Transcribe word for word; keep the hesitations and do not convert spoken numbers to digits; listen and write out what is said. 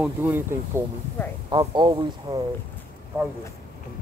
Don't do anything for me. Right. I've always had fighters from